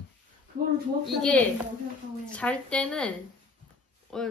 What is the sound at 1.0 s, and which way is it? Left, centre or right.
Speech, centre.